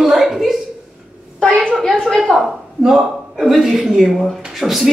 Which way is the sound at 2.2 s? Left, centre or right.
Centre.